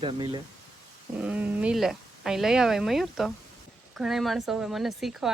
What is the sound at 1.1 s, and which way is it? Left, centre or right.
Speech, centre.